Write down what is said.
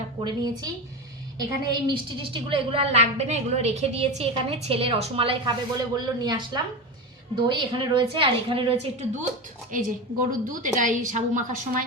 করে নিয়েছি। এখানে এই মিষ্টি টিষ্টিগুলো এগুলো আর লাগবে না, এগুলো রেখে দিয়েছি। এখানে ছেলে রসমালাই খাবে বলে বললো, নিয়ে আসলাম। দই এখানে রয়েছে, আর এখানে রয়েছে একটু দুধ, এই যে গরুর দুধ, এটা এই সাবু মাখার সময়।